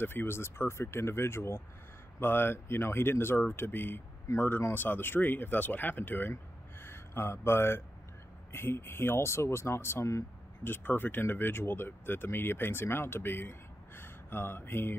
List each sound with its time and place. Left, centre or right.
0.0 s speech: left
6.3 s a sound: left
8.5 s speech: left
10.6 s speech: left